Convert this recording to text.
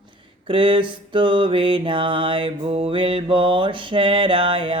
ക്രിസ്തുവിനായി ഭൂവിൽ ഭോഷരായ.